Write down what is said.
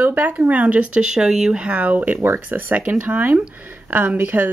Go back around just to show you how it works a second time, because